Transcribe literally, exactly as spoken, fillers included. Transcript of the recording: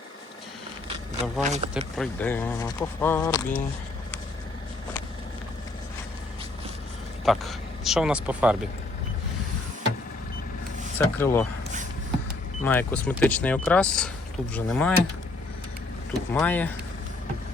Давайте пройдемо по фарбі. Так, що у нас по фарбі? Це крило має косметичний окрас, тут вже немає, тут має.